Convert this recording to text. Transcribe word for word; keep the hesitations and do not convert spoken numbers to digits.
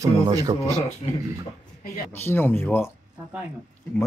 つも同じ格好してる。木の実は高いの。